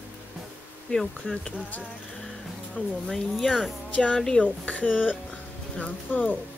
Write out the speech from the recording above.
6颗珠子，那我们一样加6颗，然后。